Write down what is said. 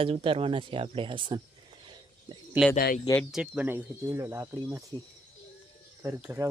જ ઉતારવાના છે આપણે હસન. એટલે તો આ ગેજેટ બનાવ્યું છે, જોઈ લો, લાકડીમાંથી ઘર.